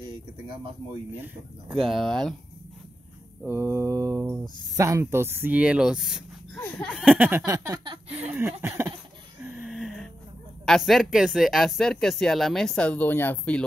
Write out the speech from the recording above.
Que tenga más movimiento. Cabal. Oh, santos cielos. Acérquese, acérquese a la mesa, doña Filo.